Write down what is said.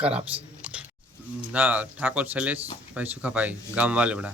આપશે. ના, ઠાકોર શૈલેષભાઈ સુખાભાઈ, ગામ વાલેવડા.